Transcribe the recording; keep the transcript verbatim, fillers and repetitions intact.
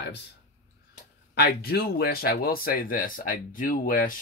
I do wish, I will say this, I do wish.